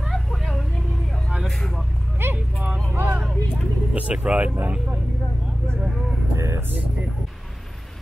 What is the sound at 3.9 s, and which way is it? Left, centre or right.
Vehicle, centre.